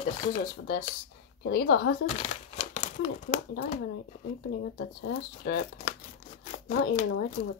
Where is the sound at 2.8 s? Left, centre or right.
Left.